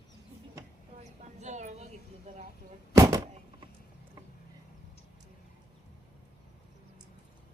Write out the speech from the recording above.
जवळ बघितलं तर असं वाटतं.